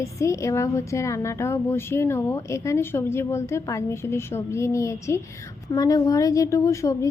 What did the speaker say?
এসেছি, এবার হচ্ছে রান্নাটাও বসিয়ে নেবো। এখানে সবজি বলতে পাঁচমিশালি সবজি নিয়েছি, মানে ঘরে যেটুকু সবজি।